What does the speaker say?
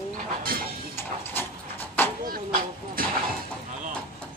哪个？